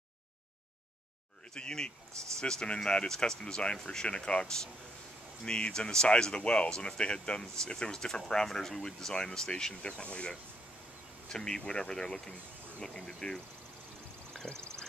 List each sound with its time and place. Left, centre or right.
1.5 s speech: centre
11.2 s speech: centre
14.3 s a sound: centre